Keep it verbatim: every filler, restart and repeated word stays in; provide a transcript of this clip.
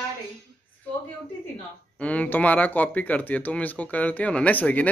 सो के उठी थी ना। तुम्हारा कॉपी करती है, तुम इसको करती हो ना। नहीं सोएगी।